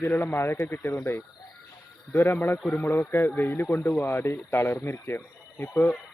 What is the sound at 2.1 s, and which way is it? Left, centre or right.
A man's voice, left.